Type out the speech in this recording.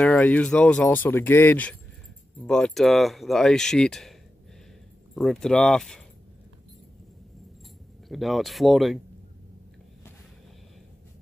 There, I use those also to gauge, but the ice sheet ripped it off, and now it's floating.